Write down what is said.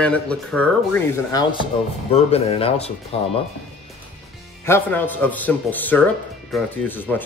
Liqueur. We're gonna use an ounce of bourbon and an ounce of Pama. Half an ounce of simple syrup. You don't have to use as much